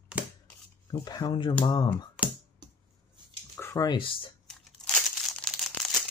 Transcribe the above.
Go pound your mom. Christ.